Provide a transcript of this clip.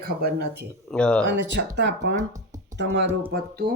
ખબર નથી. અને છતાં પણ તમારું પત્તું.